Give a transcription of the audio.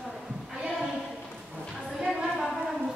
Ahí a la Virgen. A soy la nueva papa.